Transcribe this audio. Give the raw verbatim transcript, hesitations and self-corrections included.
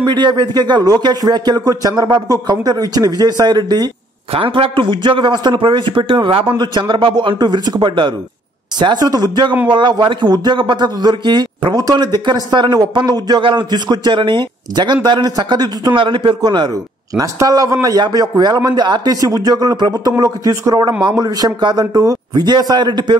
Media వేదికగా లోకేష్ వ్యాఖ్యలకు చంద్రబాబుకు కౌంటర్ ఇచ్చిన విజయసాయిరెడ్డి కాంట్రాక్టు ఉద్యోగ వ్యవస్థను ప్రవేశపెట్టిన రాబందు చంద్రబాబు అంటూ విరుచుకుపడ్డారు. శాశ్వత ఉద్యోగం వల్ల వారికి ఉద్యోగ భద్రత దొరికి ప్రభుత్వాన్ని ధిక్కరిస్తారని ఒప్పంద ఉద్యోగాలను తీసుకొచ్చారని, జగన్ దారిని చక్కదిద్దుతున్నారని పేర్కొన్నారు. నష్టాల్లో ఉన్న యాభై ఒక్క వేల మంది ఆర్టీసీ ఉద్యోగులను ప్రభుత్వంలోకి తీసుకురావడం మామూలు విషయం కాదంటూ విజయసాయిరెడ్డి.